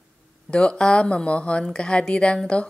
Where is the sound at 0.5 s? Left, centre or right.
Centre.